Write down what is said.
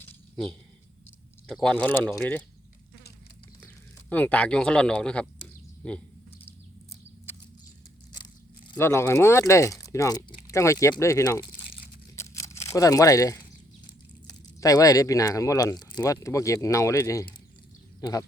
นี่ ตะกอนเขาร่อนออกเลยเด้ ต้องตากจนเขาร่อนออกนะครับ นี่ ร่อนออกให้หมดเลยพี่น้องจังค่อยเก็บเลยพี่น้อง ก็ตันบ่ได้เลย ใส่บ่ได้เด้ปีหน้าคันบ่ร่อนบ่เก็บเน่าเลยเด้ นะครับ